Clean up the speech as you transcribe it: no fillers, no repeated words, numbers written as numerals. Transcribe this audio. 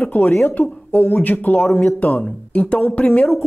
Tetracloreto ou o diclorometano? Então, o primeiro